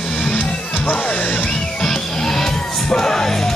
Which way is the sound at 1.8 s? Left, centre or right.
Centre.